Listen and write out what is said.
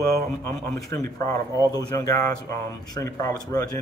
Well, I'm extremely proud of all those young guys. I'm extremely proud of Terrell.